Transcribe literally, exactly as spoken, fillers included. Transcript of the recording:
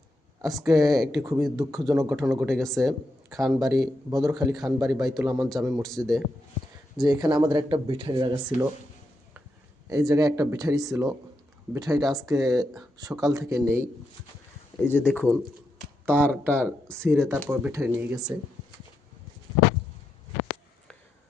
আজকে একটি খুবই দুঃখজনক ঘটনা ঘটে গেছে খানবাড়ি বদরখালী খানবাড়ি বাইতুল আমান জামে মসজিদে, যে এখানে আমাদের একটা ব্যাটারি রাখা ছিল। এই জায়গায় একটা ব্যাটারি ছিল, ব্যাটারিটা আজকে সকাল থেকে নেই। এই যে দেখুন, তার টার ছিঁড়ে তারপর ব্যাটারি নিয়ে গেছে।